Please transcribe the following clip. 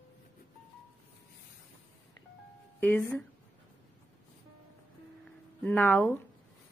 Is now.